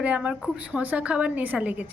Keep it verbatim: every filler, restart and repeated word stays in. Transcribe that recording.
আমার খুব শসা খাওয়ার নেশা লেগেছে।